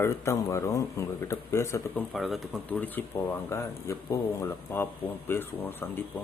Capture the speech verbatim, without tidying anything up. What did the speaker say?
அழுத்தம் வரும். உங்ககிட்ட பேசுறதுக்கும் பழகத்துக்கும் துடிச்சு போவாங்க. எப்போ உங்களை பார்ப்போம், பேசுவோம், சந்திப்போம்.